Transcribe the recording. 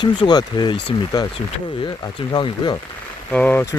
침수가 돼 있습니다. 지금 토요일 아침 상황이고요. 지금.